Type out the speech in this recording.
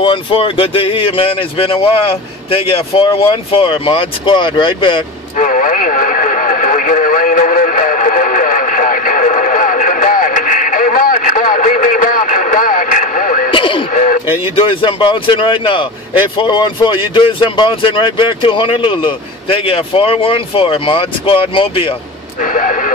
414, good to hear you, man. It's been a while. Take your 414, Mod Squad, right back. Rain, do we get any rain over there today? Bouncing back. Hey, Mod Squad, we be bouncing back. And you're doing some bouncing right now. Hey, 414, you're doing some bouncing right back to Honolulu. Take your 414, Mod Squad Mobile.